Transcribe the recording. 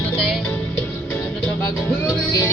Ano te? Ano to bagong